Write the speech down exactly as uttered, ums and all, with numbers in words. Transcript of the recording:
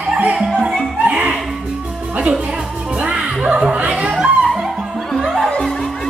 แน่ เขาหยุดแล้วว้าตายแล้ว